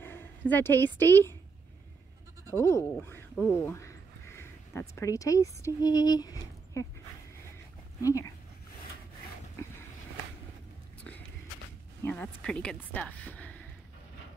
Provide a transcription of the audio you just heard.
Is that tasty? Oh, ooh, that's pretty tasty. Here, here. Yeah, that's pretty good stuff.